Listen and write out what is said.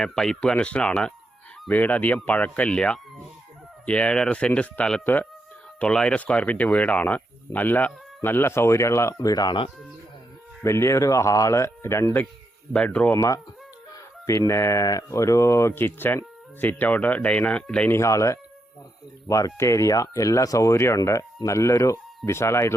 Pipe കണക്ഷനാണ്. വീടധികം പഴക്കമില്ല. 7.5 cent സ്ഥലത്ത് 900 square feet വീടാണ്. നല്ല നല്ല സൗകര്യമുള്ള വീടാണ്. വലിയൊരു ഹാള്, രണ്ട് ബെഡ്റൂം, പിന്നെ ഒരു kitchen, sit out, dining hall, work area, എല്ലാ സൗകര്യമുണ്ട്. നല്ലൊരു വിശാലമായിട്ടുള്ള.